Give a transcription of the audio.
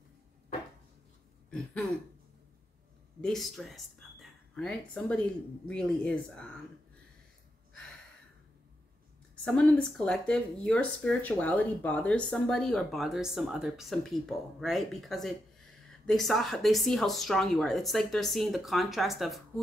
They stressed about that, right? Somebody really is, someone in this collective, your spirituality bothers somebody or bothers some people, right? Because they see how strong you are. It's like they're seeing the contrast of who